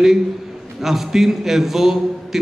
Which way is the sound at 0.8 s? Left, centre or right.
Centre.